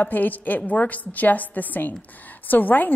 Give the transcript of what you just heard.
Page, it works just the same. So right